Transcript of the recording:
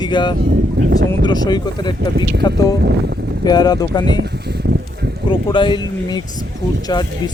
দীঘা সমুদ্র সৈকতের একটা বিখ্যাত পেয়ারা দোকানি, crocodile mix food chaat.